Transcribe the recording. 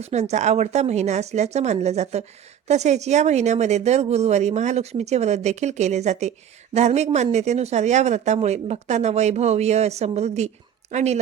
कृष्णांचा आवडता महिना असल्याचं मानलं जातं. तसेच या महिन्यामध्ये दर गुरुवारी महालक्ष्मीचे व्रत देखील केले जाते. धार्मिक मान्यतेनुसार या व्रतामुळे भक्तांना वैभव, यश, समृद्धी आणि